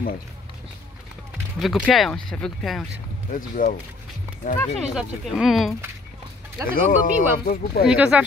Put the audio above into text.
Wygłupiają się, wygłupiają się. Έτσι, μπράβο. Zawsze mnie zaczepiał. Dlatego go biłam. Αυτός που πάει. Niego zawsze.